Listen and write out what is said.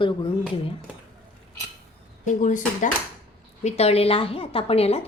उघडून घेऊया. आणि गूळसुद्धा वितळलेला आहे. आता आपण याला